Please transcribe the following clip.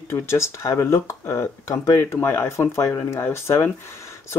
To just have a look, compare it to my iPhone 5 running iOS 7. So